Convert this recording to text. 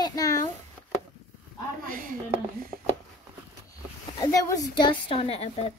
It now. There was dust on it a bit.